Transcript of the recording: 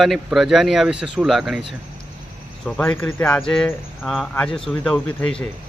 અને પ્રજાની આ વિશે શું લાગણી છે? સ્વાભાવિક રીતે આજે સુવિધા ઊભી થઈ છે.